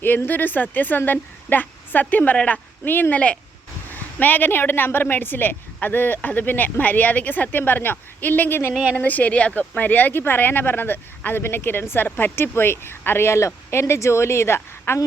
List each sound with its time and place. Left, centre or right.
0.3 s a woman's voice: left